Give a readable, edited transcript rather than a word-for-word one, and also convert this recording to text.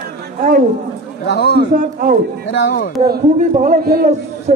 Out. Rahul. Tushar out. Rahul. খুবই ভালো খেললো।